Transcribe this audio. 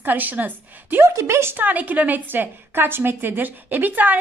Karışınız. Diyor ki 5 tane kilometre kaç metredir? Bir tane.